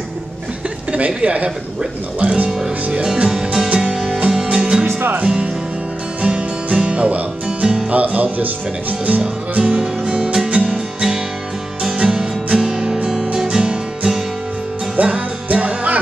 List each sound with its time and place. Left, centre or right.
0.9 s a woman's voice: right
2.9 s speech: right
3.3 s music: centre
3.6 s music: right
3.9 s music: centre
4.8 s music: right
5.2 s music: right
7.9 s music: right
9.2 s music: right
15.0 s music: right